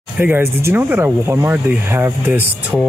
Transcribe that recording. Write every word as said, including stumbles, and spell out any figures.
Hey guys, did you know that at Walmart they have this toy?